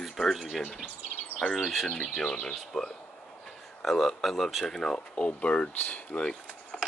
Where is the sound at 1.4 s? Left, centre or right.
Left.